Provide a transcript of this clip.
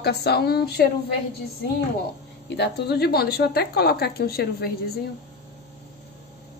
Só um cheiro verdezinho, ó. E dá tudo de bom. Deixa eu até colocar aqui um cheiro verdezinho.